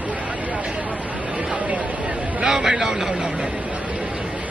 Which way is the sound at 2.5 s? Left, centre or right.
Centre.